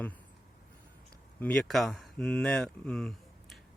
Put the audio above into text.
М'яка, не.